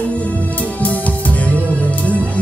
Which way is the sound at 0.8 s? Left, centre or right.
Left.